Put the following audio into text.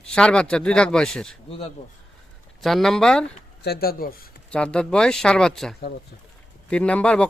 ষাঁড় বাচ্চা, দুই দাঁত বয়সের। দু দাঁত বয়স। 4 নাম্বার। চার দাঁত বয়স। চার দাঁত বয়স, ষাঁড় বাচ্চা। সার বাচ্চা। 3 নাম্বার।